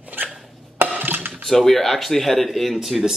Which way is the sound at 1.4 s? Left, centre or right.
Centre.